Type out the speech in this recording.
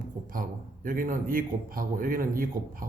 곱하고 여기는 2 곱하고 여기는 2 곱하고.